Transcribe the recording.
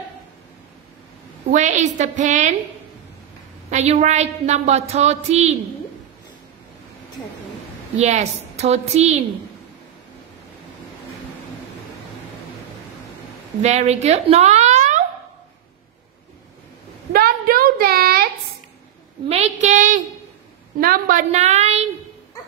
Where is the pen? Now you write number 13. 13. Yes, 13. Very good. No! Don't do that. Make it number 9.